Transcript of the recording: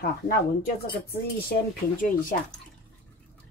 好，那我们就这个汁液先平均一下。